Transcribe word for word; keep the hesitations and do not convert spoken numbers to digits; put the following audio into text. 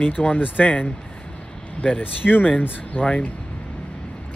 Need to understand that as humans, right,